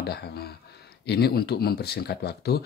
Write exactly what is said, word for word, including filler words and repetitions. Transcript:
Nah, ini untuk mempersingkat waktu.